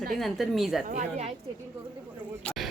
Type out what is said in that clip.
नंतर मी जाते.